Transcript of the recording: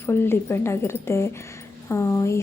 Full depend ಆಗಿರುತ್ತೆ. ಈ.